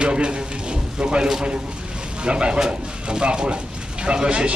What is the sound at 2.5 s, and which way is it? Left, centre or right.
Speech, right.